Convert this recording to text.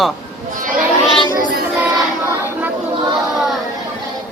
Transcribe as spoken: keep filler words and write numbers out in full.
ওয়ালাইকুম আসসালাম ওয়া রাহমাতুল্লাহ।